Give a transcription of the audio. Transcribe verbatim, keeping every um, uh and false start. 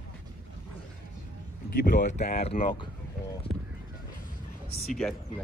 Gibraltárnak a szigetnek.